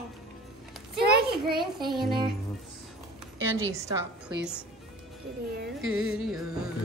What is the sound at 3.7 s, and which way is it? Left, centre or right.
Speech, centre.